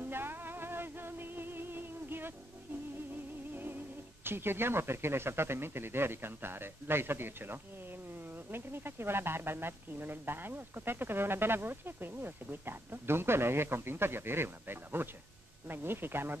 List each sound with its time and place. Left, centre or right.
0.0 s music: right
3.5 s speech: right